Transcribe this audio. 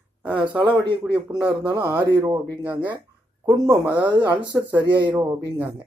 சலம் அடியக்கூடிய புண்ணாக இருந்தாலும் ஆறிரும் அப்படிங்காங்க. குன்மம் அதாவது அல்சர் சரியாயிரும் அப்படிங்காங்க.